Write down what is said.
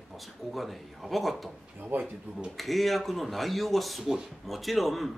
まあ、そこがね、やばかったの。やばいってどう？もう契約の内容がすごい。もちろん。